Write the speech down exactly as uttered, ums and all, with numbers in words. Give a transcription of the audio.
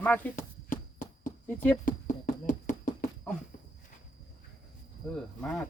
มาชิด ชิดชิด เอา เออมา